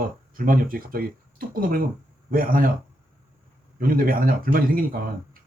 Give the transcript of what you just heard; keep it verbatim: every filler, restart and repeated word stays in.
불만이 없지. 갑자기 뚝 끊어버리면 왜 안 하냐, 연휴인데 왜 안 하냐 불만이 생기니까.